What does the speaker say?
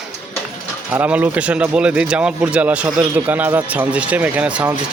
আর আমার লোকেশনটা বলে দিই, জামালপুর জেলা সদরের দোকান আজাদ সাউন্ড সিস্টেম। এখানে সাউন্ড সিস্টেম।